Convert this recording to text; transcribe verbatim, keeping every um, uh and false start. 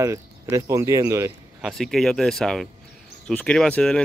Respondiéndole. Así que ya ustedes saben. Suscríbanse, denle.